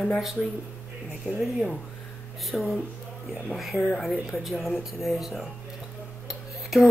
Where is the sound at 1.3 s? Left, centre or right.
Right.